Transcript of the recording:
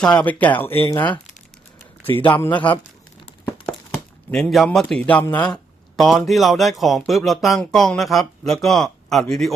ชายเอาไปแกะเอาเองนะ สีดำนะครับ เน้นย้ำว่าสีดำนะ ตอนที่เราได้ของปุ๊บเราตั้งกล้องนะครับ แล้วก็อัดวิดีโอ